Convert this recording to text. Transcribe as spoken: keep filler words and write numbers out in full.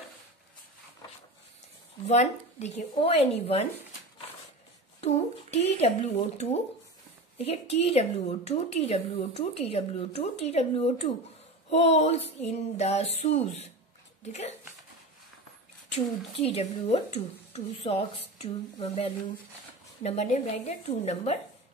One, देखिए O N E one, two T W O two, देखिए T W O two T W O two T W O two T W O two holes in the shoes, ठीक है, two T W O two, two socks, two balloon, number name write the two number.